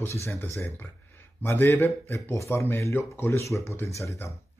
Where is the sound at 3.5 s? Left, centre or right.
Left.